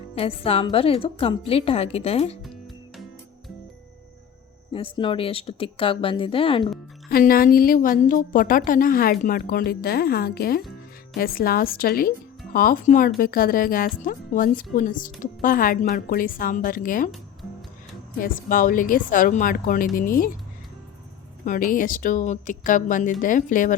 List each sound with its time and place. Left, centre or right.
0.2 s a woman's voice: left
4.7 s a woman's voice: left
7.1 s speech: left
18.2 s speech: left
21.4 s speech: left